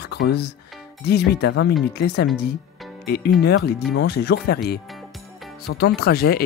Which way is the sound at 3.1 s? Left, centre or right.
Left.